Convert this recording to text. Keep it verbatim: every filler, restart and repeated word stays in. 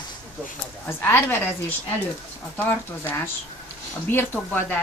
Az árverezés előtt a tartozás a birtokba.